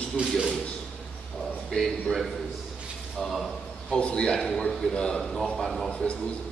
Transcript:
Studios, Bed and Breakfast. Hopefully I can work with North by Northwest Music.